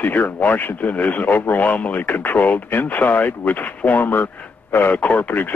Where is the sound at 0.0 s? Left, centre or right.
Left.